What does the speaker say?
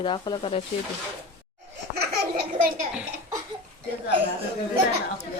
दाखल करायची येते.